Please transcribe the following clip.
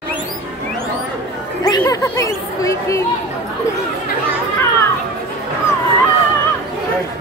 He's squeaking.